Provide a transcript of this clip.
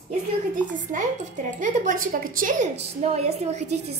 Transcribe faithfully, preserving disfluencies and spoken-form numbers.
Если вы хотите с нами повторять, ну это больше как челлендж, но если вы хотите.